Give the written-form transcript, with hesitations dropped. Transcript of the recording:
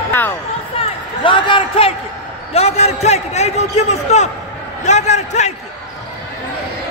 Y'all gotta take it. Y'all gotta take it. They ain't gonna give us nothing. Y'all gotta take it.